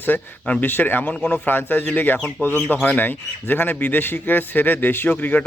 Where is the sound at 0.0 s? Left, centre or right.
Left.